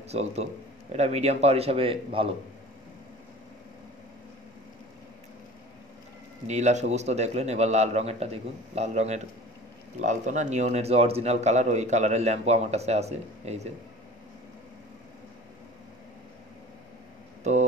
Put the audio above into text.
চলতো। এটা মিডিয়াম পাওয়ার হিসাবে ভালো। নীল আর সবুজ তো দেখলেন, এবার লাল রঙেরটা দেখুন। লাল রঙের, লাল তো না, নিয়নের যে অরিজিনাল কালার, ওই কালারের ল্যাম্পও আমার কাছে আছে, এই যে। তো।